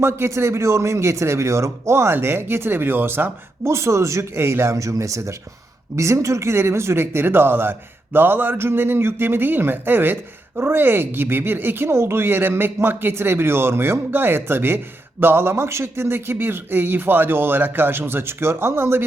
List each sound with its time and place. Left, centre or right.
0.0 s speech: right
3.7 s speech: right
4.8 s speech: right